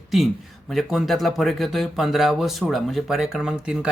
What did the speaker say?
3. म्हणजे कोणत्यातला फरक येतोय? 15 व 16. म्हणजे पर्याय क्रमांक 3 काय?